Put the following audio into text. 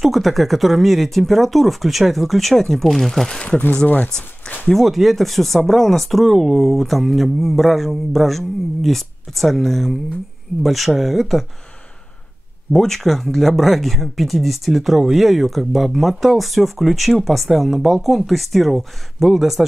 Штука такая, которая меряет температуру, включает, выключает, не помню, как называется. И вот я это все собрал, настроил, там у меня есть специальная большая бочка для браги 50-литровая. Я ее как бы обмотал, все включил, поставил на балкон, тестировал. Было достаточно.